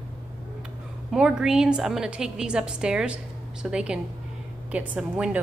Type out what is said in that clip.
More greens. I'm gonna take these upstairs so they can get some window.